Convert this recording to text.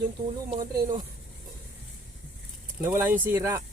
Yung tulo mga dre, no? Nawala yung sira.